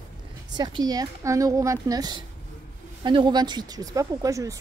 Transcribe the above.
Serpillière, 1,29 €. 1,28 €. Je sais pas pourquoi je